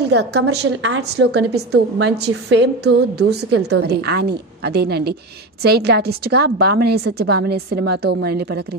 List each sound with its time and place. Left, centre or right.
0.0 s a woman's voice: right